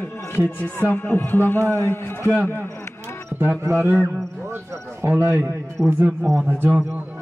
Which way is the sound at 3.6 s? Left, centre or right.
Right.